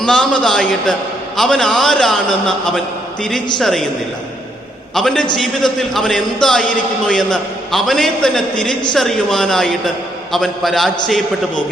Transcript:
ഒന്നാമതായിട്ട് അവൻ ആരാണെന്ന് അവൻ തിരിച്ചറിയുന്നില്ല. അവന്റെ ജീവിതത്തിൽ അവൻ എന്തായിരിക്കുന്നു എന്ന് അവനെ തന്നെ തിരിച്ചറിയുവാനായിട്ട് അവൻ പരാജയപ്പെട്ടു പോകുക.